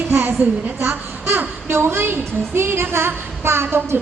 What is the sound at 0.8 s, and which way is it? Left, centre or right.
Speech, right.